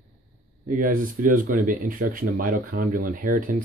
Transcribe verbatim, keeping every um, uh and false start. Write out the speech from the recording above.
Hey guys, this video is going to be an introduction to mitochondrial inheritance.